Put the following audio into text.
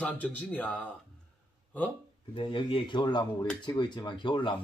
사람 정신이야. 어? 근데 여기에 겨울나무 우리 치고 있지만 겨울나무.